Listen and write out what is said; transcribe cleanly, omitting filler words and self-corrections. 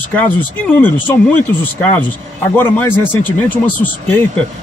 Casos inúmeros, são muitos os casos. Agora, mais recentemente, uma suspeita.